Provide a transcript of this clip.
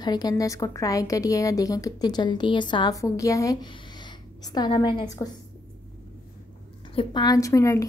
घर के अंदर इसको ट्राई करिएगा, देखें कितनी जल्दी ये साफ़ हो गया है। इस तरह मैंने इसको 5 मिनट।